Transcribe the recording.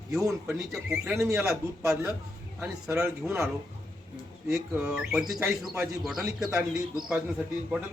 घेऊन पन्नीच्या कोपऱ्याने मी याला दूध पाजलं आणि सरळ घेऊन आलो. एक 45 रुपयाची बॉटल विकत आणली दूध पाजण्यासाठी. बॉटल.